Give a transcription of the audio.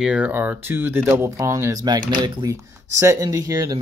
Here are to the double prong and is magnetically set into here to